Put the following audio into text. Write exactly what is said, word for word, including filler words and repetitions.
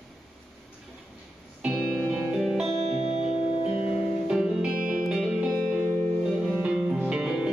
(no speech)